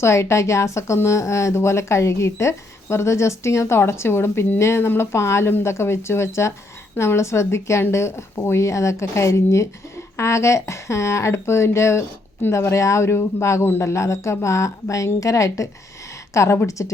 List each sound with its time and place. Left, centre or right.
0.0 s speech: left